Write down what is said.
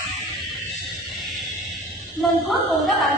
Lần cuối cùng các bạn.